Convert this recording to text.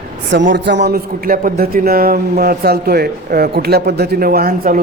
समोरचा माणूस कुठल्या पद्धतीनं चालतो आहे, कुठल्या पद्धतीनं वाहन चालवतो.